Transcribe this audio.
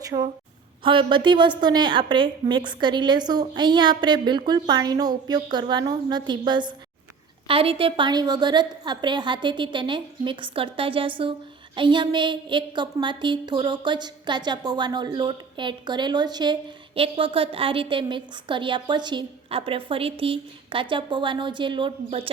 છો. હવે બધી વસ્તુને આપણે મિક્સ કરી લેશું. અહીંયા આપણે બિલકુલ પાણીનો ઉપયોગ કરવાનો નથી, બસ આ રીતે પાણી વગર જ આપણે હાથેથી તેને મિક્સ કરતા જઈશું. અહીંયા મેં એક કપમાંથી થોડોક જ કાચા પૌવાનો લોટ એડ કરેલો છે. એક વખત આ રીતે મિક્સ કર્યા પછી આપણે ફરીથી કાચા પૌવાનો જે લોટ બચા.